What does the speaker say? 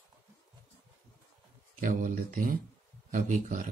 क्या बोल देते हैं? अभिकारक।